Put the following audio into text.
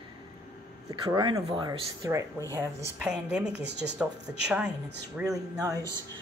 The coronavirus threat we have, this pandemic is just off the chain. It's really knows